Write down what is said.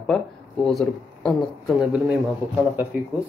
Bu hozir aniqini bilmayman, bu qanaqa fikus.